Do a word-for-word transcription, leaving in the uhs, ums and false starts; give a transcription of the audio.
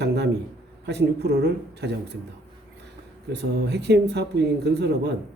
상담이 팔십육 퍼센트를 차지하고 있습니다. 그래서 핵심 사업부인 건설업은